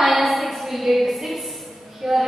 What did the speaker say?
Minus 6 will get 6. Here.